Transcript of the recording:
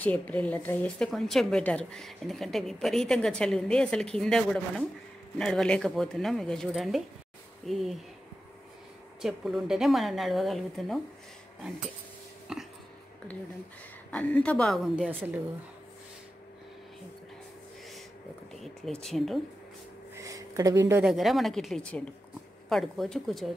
ఏప్రిల్లో ట్రై చేస్తే కొంచెం బెటర్, ఎందుకంటే విపరీతంగా చలి ఉంది, అసలు కింద కూడా మనం నడవలేకపోతున్నాం. ఇక చూడండి, ఈ చెప్పులు ఉంటేనే మనం నడవగలుగుతున్నాం అంతే. ఇక్కడ చూడండి అంత బాగుంది అసలు. ఇక్కడ ఒకటి ఇట్లా ఇచ్చిండ్రు, ఇక్కడ విండో దగ్గర మనకి ఇట్లా ఇచ్చిండ్రు, పడుకోవచ్చు కూర్చోవచ్చు.